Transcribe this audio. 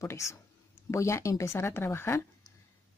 Por eso voy a empezar a trabajar.